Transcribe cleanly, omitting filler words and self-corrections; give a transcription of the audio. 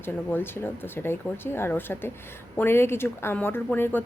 জন্য বলছিল, তো সেটাই করছি। আর ওর সাথে পনিরের কিছু মটর পনির।